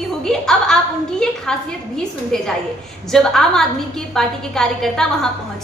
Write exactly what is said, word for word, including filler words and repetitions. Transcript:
होगी। अब आप उनकी ये खासियत भी सुनते जाइए। जब आम आदमी के पार्टी के कार्यकर्ता वहां पहुंचे।